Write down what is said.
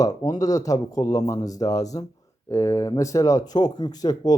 Onda da tabii kollamanız lazım. Mesela çok yüksek